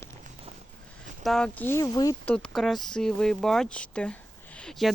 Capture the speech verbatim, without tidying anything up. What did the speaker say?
Так, і вид тут красивий, бачите. Я.